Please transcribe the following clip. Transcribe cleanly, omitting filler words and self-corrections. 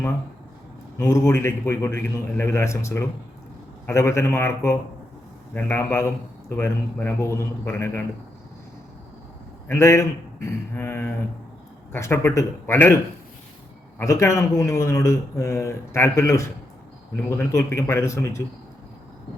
100 കോടിയിലേക്ക് പോയിക്കൊണ്ടിരിക്കുന്നു. എല്ലാവിധ ആശംസകളും. അതേപോലെ തന്നെ മാർക്കോ രണ്ടാം ഭാഗം വരാൻ പോകുന്നു എന്നൊക്കെ പറയണേക്കാണ്ട്. എന്തായാലും കഷ്ടപ്പെട്ട് പലരും, അതൊക്കെയാണ് നമുക്ക് ഉണ്ണിമുകുന്ദനോട് താല്പര്യമുള്ള വിഷയം. ഉണ്ണിമുകുന്ദനെ തോൽപ്പിക്കാൻ പലരും ശ്രമിച്ചു.